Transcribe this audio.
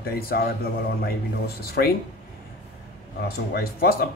Updates are available on my Windows screen. So I first